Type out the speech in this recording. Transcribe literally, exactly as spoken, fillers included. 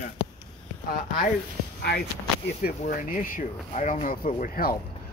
Uh, I, I, if it were an issue, I don't know if it would help.